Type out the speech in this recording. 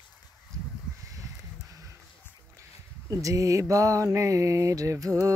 জীবনের।